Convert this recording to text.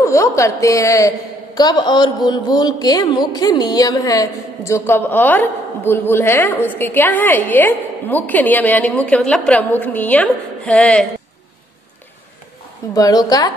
वो करते हैं। कब और बुलबुल के मुख्य नियम हैं। जो कब और बुलबुल हैं उसके क्या है, ये मुख्य नियम है, यानी मुख्य मतलब प्रमुख नियम है। बड़ों का।